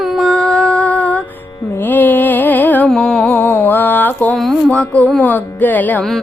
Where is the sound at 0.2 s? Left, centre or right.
Centre.